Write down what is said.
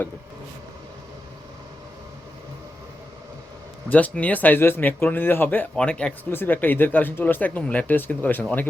লাগবে। জাস্ট নিয়ে size wise make করে নিলে হবে। অনেক এক্সক্লুসিভ একটা ঈদের কালেকশন চলে আসছে, একদম লেটেস্ট কিন্তু কালেকশন। অনেকে।